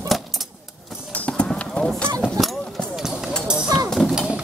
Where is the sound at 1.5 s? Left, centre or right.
Centre.